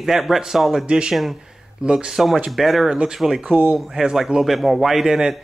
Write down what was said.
That Retsol edition looks so much better. It looks really cool. Has like a little bit more white in it.